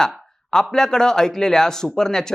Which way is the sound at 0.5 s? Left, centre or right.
Centre.